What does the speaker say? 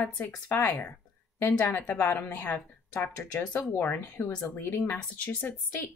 Sakes, fire. Then down at the bottom they have Dr. Joseph Warren, who was a leading Massachusetts state